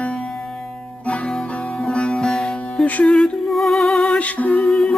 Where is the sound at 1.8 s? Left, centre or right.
Left.